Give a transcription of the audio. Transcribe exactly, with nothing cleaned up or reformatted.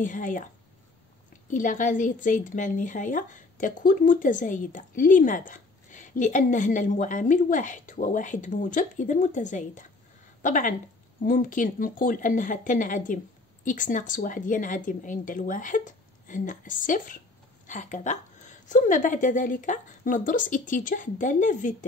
نهاية إلى غاية زائد ما لا نهاية تكون متزايدة. لماذا؟ لأن هنا المعامل واحد وواحد موجب، إذا متزايدة. طبعا ممكن نقول أنها تنعدم، x ناقص واحد ينعدم عند الواحد، هنا الصفر هكذا. ثم بعد ذلك ندرس اتجاه الدالة v.